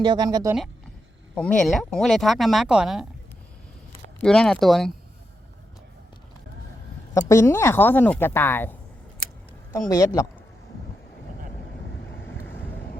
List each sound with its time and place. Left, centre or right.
0.0 s speech: centre
1.4 s speech: centre
4.2 s speech: centre
7.1 s speech: centre
9.9 s speech: centre
12.2 s vehicle: centre